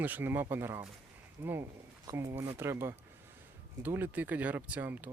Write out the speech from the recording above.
Що нема панорами. Ну, кому вона треба дулі тикать горобцям, то.